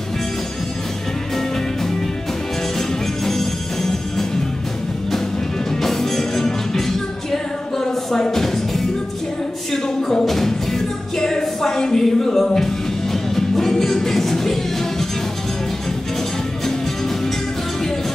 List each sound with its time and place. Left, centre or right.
3.3 s music: centre
5.8 s music: centre